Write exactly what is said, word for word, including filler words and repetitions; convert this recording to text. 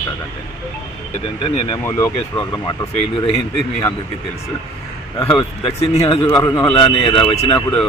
అంటే ఏంటంటే నేనేమో లోకేష్ programme utter failure అయింది, మీ అందరికీ తెలుసు. దక్షిణ నియోజకవర్గంలో వచ్చినప్పుడు.